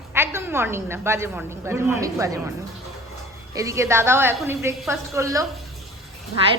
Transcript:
একদম মর্নিং না, বাজে মর্নিং, বাজে মর্নিং, বাজে মর্নিং। এদিকে দাদাও এখনই ব্রেকফাস্ট করলো। ভাইয়ের।